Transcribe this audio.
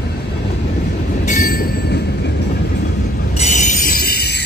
(no speech)